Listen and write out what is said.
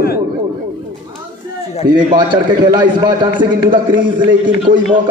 फिर एक बार चढ़ के खेला, इस बार dancing into the crease, लेकिन कोई मौका।